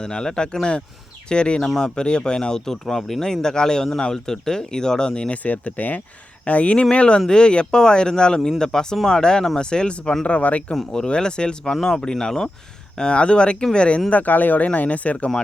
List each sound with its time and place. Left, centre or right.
0.0 s speech: centre
2.8 s speech: centre
5.3 s speech: left
10.2 s speech: left
10.9 s speech: left
14.1 s speech: left